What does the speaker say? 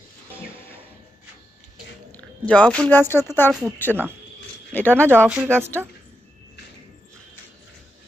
জবা ফুল গাছটা তো তার ফুটছে না, এটা না জবা ফুল গাছটা।